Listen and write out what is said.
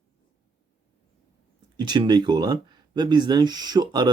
İçindeki olan ve bizden şu ara.